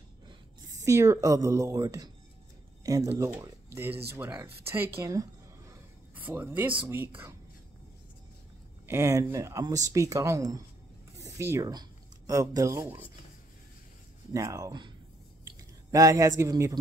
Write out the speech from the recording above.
Fear of the Lord and the Lord. That is what I've taken for this week. And I'm going to speak on fear of the Lord. Now, God has given me